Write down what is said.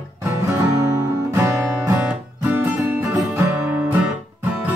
(no speech)